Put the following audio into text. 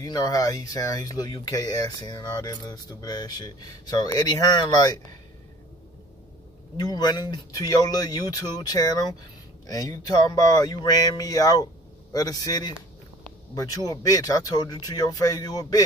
You know how he sound, his little UK accent and all that little stupid ass shit. So Eddie Hearn, like, you running to your little YouTube channel and you talking about you ran me out of the city, but you a bitch. I told you to your face you a bitch.